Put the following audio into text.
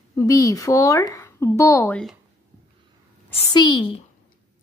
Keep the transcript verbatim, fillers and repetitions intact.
B for ball. C.